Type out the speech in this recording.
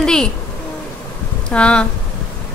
जल्दी। हाँ।